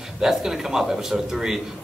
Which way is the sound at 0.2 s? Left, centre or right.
Centre.